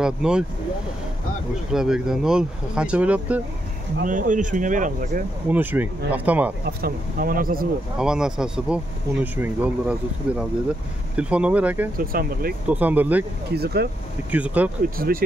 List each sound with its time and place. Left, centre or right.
0.0 s speech: centre
1.7 s speech: centre
4.0 s speech: right
5.5 s speech: centre
6.6 s speech: right
8.0 s speech: centre
12.0 s speech: right
12.6 s speech: centre
13.5 s speech: right
14.3 s speech: centre
15.0 s speech: right